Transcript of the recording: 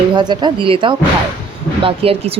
ভাজাটা দিলে তাও খায়, বাকি আর কিছু।